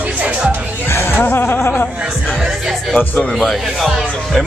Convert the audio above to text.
I was filming Mike. Hey,